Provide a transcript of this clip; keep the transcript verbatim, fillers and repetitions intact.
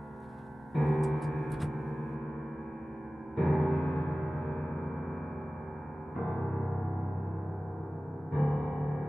(no speech)